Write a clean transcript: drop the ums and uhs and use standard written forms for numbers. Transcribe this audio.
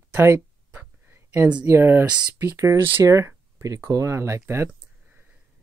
type and your speakers here. Pretty cool, I like that.